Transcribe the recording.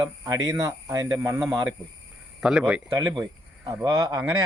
അടിയുന്ന അതിന്റെ മണ്ണ് മാറിപ്പോയി, തള്ളിപ്പോയി. അപ്പോൾ അങ്ങനെ.